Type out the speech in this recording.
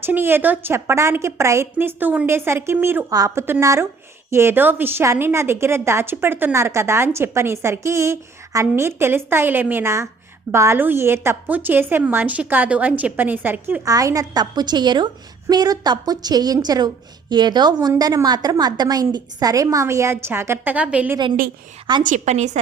ఏదో చెప్పడానికి ప్రయత్నిస్తూ ఉండేసరికి మీరు ఆపుతున్నారు, ఏదో విషయాన్ని నా దగ్గర దాచిపెడుతున్నారు కదా అని చెప్పనేసరికి అన్నీ తెలుస్తాయిలే మీనా, బాలు ఏ తప్పు చేసే మనిషి కాదు అని చెప్పనేసరికి ఆయన తప్పు చెయ్యరు, మీరు తప్పు చేయించరు, ఏదో ఉందని మాత్రం అర్థమైంది. సరే మామయ్య జాగ్రత్తగా వెళ్ళి రండి అని చెప్పనేసరికి.